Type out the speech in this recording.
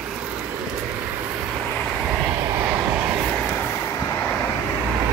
(no speech)